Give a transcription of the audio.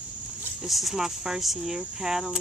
This is my first year paddling.